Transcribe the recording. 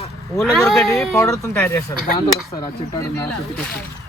ఊళ్ళో దొరికేటి పౌడర్తో తయారు చేస్తారు. దాంతో వస్తారు. ఆ చెట్టు ఆడుంది, ఆ చెట్టుకి వస్తారు.